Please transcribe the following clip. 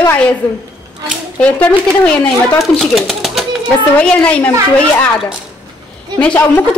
اوعى يا زوم. هي بتعمل كده وهي نايمة، تقعد تمشي كده بس وهي نايمة مش وهي قاعدة. ماشي، أو ممكن.